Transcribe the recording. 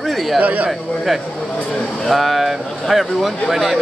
Really? Yeah. Okay. Hi everyone. My name